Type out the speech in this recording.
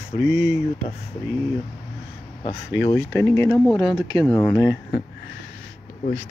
Frio, tá frio. Tá frio. Hoje não tem ninguém namorando aqui não, né? Hoje.